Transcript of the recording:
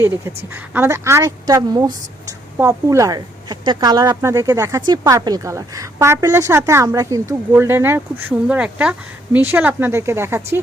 রেখেছি। আমাদের আরেকটা মোস্ট পপুলার একটা কালার আপনাদেরকে দেখাচ্ছি, পার্পেল কালার। পার্পেলের সাথে আমরা কিন্তু গোল্ডেনের খুব সুন্দর একটা মিশেল আপনাদেরকে দেখাচ্ছি।